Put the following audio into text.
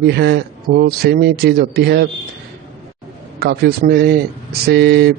भी हैं वो सेम ही चीज़ होती है। काफ़ी उसमें से।